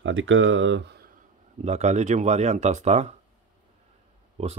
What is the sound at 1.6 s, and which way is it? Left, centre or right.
Speech, right.